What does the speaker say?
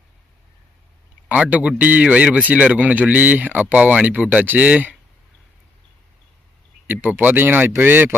ஆட்டுக்குட்டி வயிறு பசியில் இருக்கும்னு சொல்லி அப்பாவை அனுப்பி விட்டாச்சு. இப்போ பார்த்தீங்கன்னா இப்போவே.